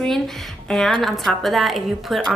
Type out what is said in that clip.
And on top of that, if you put on